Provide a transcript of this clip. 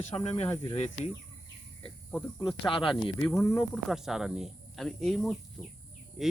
সামনে আমি হাজির হয়েছি কতগুলো চারা নিয়ে, বিভিন্ন প্রকার চারা নিয়ে। আমি এই মুহূর্তে।